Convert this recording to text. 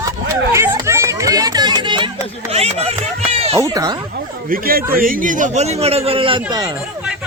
History create ಆಗಿದೆ. 500 ರೂಪಾಯಿ. ಔಟಾ? Wicket ಹೆಂಗಿದೆ? ಬೌಲಿಂಗ್ ಮಾಡಕ್ ಬರಲ್ಲ ಅಂತ.